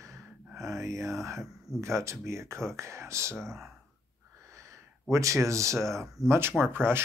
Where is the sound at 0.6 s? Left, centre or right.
Right.